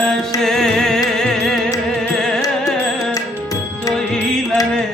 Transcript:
সে রইলা রে।